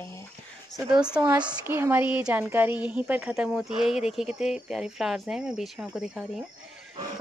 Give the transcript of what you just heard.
सो दोस्तों, आज की हमारी ये जानकारी यहीं पर ख़त्म होती है। ये देखिए कितने प्यारे फ्लावर्स हैं, मैं बीच में आपको दिखा रही हूँ।